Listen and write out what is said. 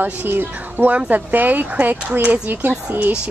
She warms up very quickly, as you can see. She